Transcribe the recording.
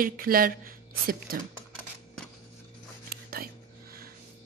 Circular septum. طيب.